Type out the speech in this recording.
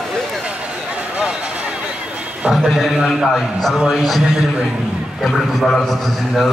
ഭക്തജനങ്ങൾക്കായി സർവ്വ ഐശ്വര്യത്തിനു വേണ്ടി temple football association.